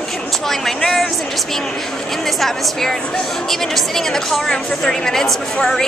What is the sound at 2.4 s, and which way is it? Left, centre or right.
A woman's voice, centre.